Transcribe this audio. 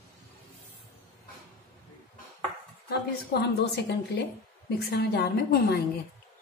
अब इसको हम 2 सेकंड के लिए मिक्सर में जार में घुमाएंगे।